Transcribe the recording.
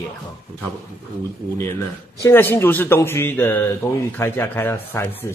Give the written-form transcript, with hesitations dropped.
哈，差不多5年了。现在新竹市东区的公寓开价开到30、40。